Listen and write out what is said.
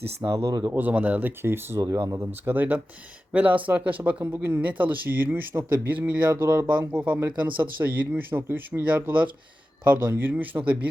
İstisnalar oluyor. O zaman herhalde keyifsiz oluyor anladığımız kadarıyla. Velhasıl arkadaşlar, bakın bugün net alışı 23.1 milyar dolar, Bank of America'nın satışları 23.3 milyar dolar, pardon, 23.1.